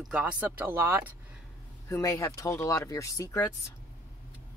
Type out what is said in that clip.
Gossiped a lot, who may have told a lot of your secrets.